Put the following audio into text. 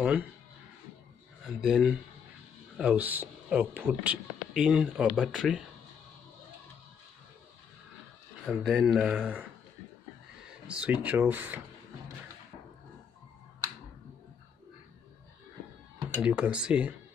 On, and then I'll put in our battery and then switch off, and you can see.